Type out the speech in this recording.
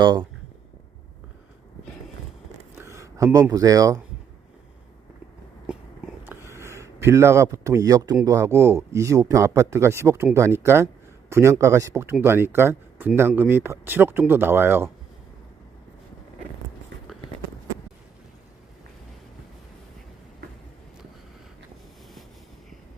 한번 보세요. 빌라가 보통 2억 정도 하고 25평 아파트가 10억 정도 하니까 분양가가 10억 정도 하니까 분담금이 7억 정도 나와요.